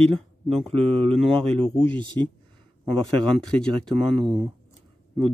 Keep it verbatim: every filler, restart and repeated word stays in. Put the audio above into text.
Donc le, le noir et le rouge ici. On va faire rentrer directement nos, nos